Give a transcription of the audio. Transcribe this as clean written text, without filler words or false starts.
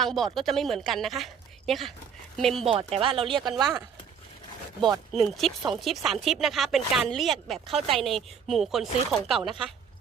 บางบอร์ดก็จะไม่เหมือนกันนะคะ เนี่ยค่ะ เมมบอร์ดแต่ว่าเราเรียกกันว่า บอร์ด1ชิป2ชิป3ชิปนะคะ เป็นการเรียกแบบเข้าใจในหมู่คนซื้อของเก่านะคะ